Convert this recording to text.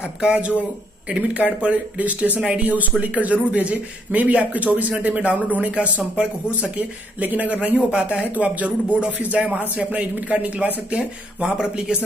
आपका जो admit card पर रजिस्ट्रेशन आईडी है उसको लिखकर जरूर भेजें। मे भी आपके 24 घंटे में डाउनलोड होने का संपर्क हो सके, लेकिन अगर नहीं हो पाता है तो आप जरूर बोर्ड ऑफिस जाए, वहां से अपना एडमिट कार्ड निकलवा सकते हैं। वहां पर एप्लीकेशन।